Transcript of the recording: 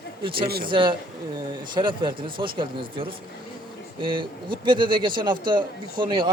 İlçemize şeref verdiniz, hoş geldiniz diyoruz. Hutbede de geçen hafta bir konuyu